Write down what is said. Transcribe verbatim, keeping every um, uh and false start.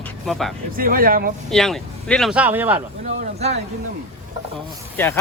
มาฝาก เอฟซีพยายามครับ อิหยังนี่เรียนลำซ่าพยาบาลวะ เพิ่นเอาน้ำซ่าให้กินน้ำ อ๋อแจก